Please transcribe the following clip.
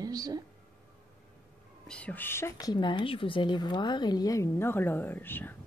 Sur chaque image, vous allez voir, il y a une horloge.